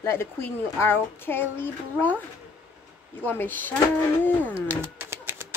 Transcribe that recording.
Like the queen you are, okay, Libra? You're gonna be shining.